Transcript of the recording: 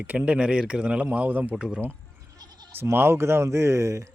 கெண்டை நிறைய இருக்கிறதுனால மாவு தான் போட்டிருக்கிறோம். ஸோ மாவுக்கு தான் வந்து.